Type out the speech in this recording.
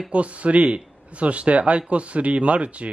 IQOS 3、そして IQOS 3マルチ。